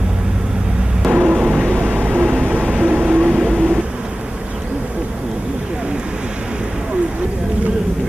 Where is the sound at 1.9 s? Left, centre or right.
Right.